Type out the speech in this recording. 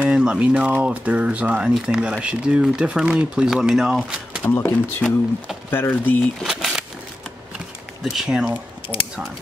Let me know if there's anything that I should do differently. Please let me know. I'm looking to better the channel all the time.